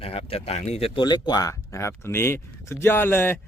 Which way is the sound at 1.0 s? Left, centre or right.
Left.